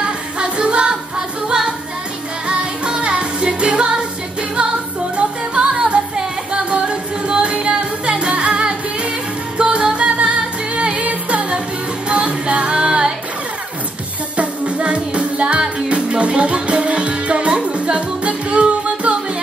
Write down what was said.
はずははずは足りない。ほら Shake it on, shake it on その手を伸ばせ。守るつもりなんてない。このままじゃ It's gonna be alright。かたくなにライン守って、可も不可もなくまとめ。